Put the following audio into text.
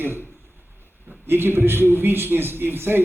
які прийшли у вічність, і в цей